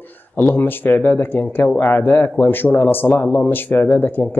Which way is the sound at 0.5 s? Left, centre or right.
Left.